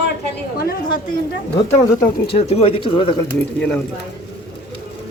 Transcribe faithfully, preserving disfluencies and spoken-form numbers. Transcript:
ধরতে না, ধরতে না, তুমি ছেড়ে, তুমি ওই দিকটা ধরে দেখাল, দুইটা ইয়ে না হলে।